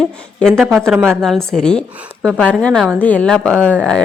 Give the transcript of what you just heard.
எந்த பாத்திரமாக இருந்தாலும் சரி. இப்போ பாருங்கள், நான் வந்து எல்லா